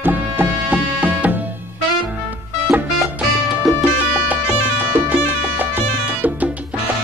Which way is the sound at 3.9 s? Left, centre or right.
Right.